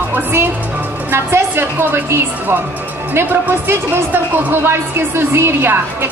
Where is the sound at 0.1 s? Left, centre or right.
Right.